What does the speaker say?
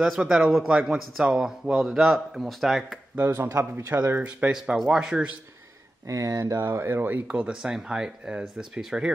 That's what that'll look like once it's all welded up, and we'll stack those on top of each other, spaced by washers, and it'll equal the same height as this piece right here.